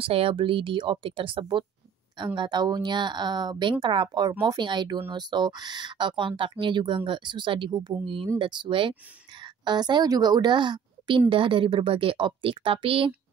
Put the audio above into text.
Saya beli di optik tersebut, nggak taunya bankrupt or moving, I don't know. So kontaknya juga nggak susah dihubungin. That's why saya juga udah pindah dari berbagai optik, tapi.